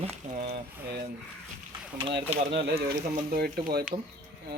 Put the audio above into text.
നമ്മൾ നേരത്തെ പറഞ്ഞ പോലെ ജോലി സംബന്ധമായിട്ട് പോയപ്പം.